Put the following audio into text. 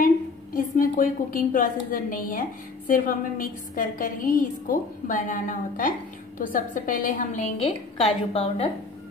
इसमें कोई cooking procedure नहीं है, सिर्फ हमें मिक्स कर कर ही इसको बनाना होता है। तो सबसे पहले हम लेंगे काजू पाउडर।